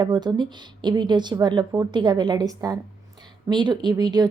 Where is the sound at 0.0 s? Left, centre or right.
Centre.